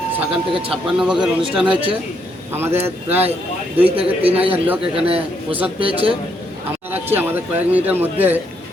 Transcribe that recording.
সকাল থেকে 56 ভোগের অনুষ্ঠান হয়েছে। আমাদের প্রায় 2 থেকে 3 হাজার লোক এখানে প্রসাদ পেয়েছে। আমরা রাখছি আমাদের কয়েক মিনিটের মধ্যে।